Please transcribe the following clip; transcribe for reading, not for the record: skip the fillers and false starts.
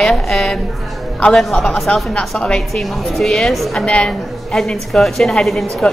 I learned a lot about myself in that sort of 18 months, 2 years, and then heading into coaching, I headed into